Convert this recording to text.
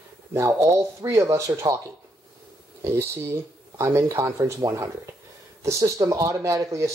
Now all three of us are talking. And you see, I'm in conference 100. The system automatically